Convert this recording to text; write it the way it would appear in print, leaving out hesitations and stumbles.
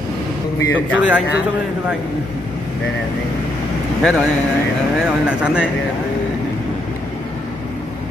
Xúc đi anh, xúc đi anh. Đây này. Hết rồi, hết rồi, lại sắn đây.